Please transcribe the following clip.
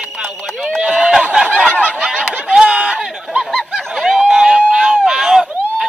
เป่าหัวนมยาย เป่าเป่า